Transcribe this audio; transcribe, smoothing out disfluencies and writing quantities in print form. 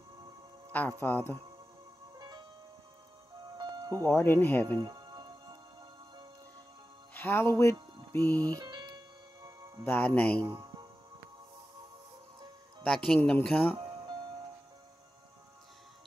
Our Father, who art in heaven, hallowed be thy name. Thy kingdom come.